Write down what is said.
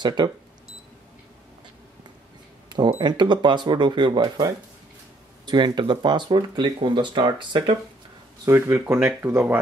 Setup. So enter the password of your Wi-Fi. So you enter the password, click on the start setup. So it will connect to the